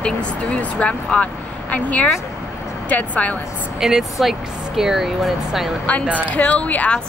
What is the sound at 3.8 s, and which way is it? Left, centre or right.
Speech, centre.